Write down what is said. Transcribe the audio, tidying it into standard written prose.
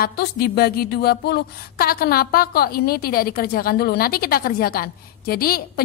Dibagi 20. Kak, kenapa kok ini tidak dikerjakan dulu? Nanti kita kerjakan. Jadi